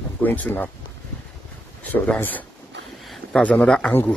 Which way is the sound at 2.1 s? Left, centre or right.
Left.